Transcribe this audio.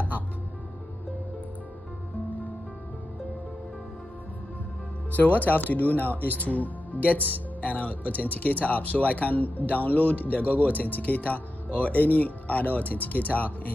App. So what I have to do now is to get an authenticator app, so I can download the Google Authenticator or any other authenticator app.